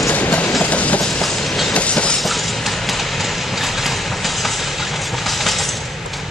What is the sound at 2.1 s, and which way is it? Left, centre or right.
Vehicle, centre.